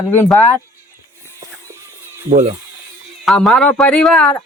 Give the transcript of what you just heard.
અરવિંદભાઈ. બોલો. અમારો પરિવાર.